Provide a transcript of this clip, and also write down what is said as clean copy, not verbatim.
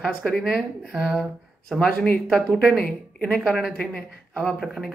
ખાસ કરીને સમાજની એકતા તૂટે નહીં એને કારણે થઈને આવા પ્રકારની.